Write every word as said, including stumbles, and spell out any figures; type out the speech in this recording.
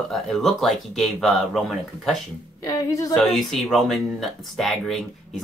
Uh, it looked like he gave uh, Roman a concussion. Yeah, he's just like, So you see Roman staggering. He's